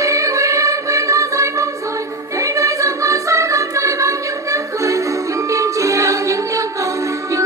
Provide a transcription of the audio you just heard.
Quê ta giải phóng rồi, đây nơi rừng con suối khắp nơi vang những tiếng cười, những tiếng chiêng, những tiếng cồng, những.